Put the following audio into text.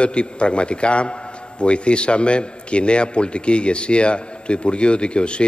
Ότι πραγματικά βοηθήσαμε και η νέα πολιτική ηγεσία του Υπουργείου Δικαιοσύνης.